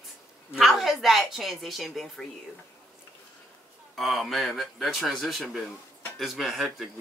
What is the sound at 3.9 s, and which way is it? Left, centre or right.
Speech, centre.